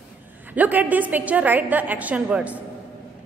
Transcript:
Look at this picture, write the action words.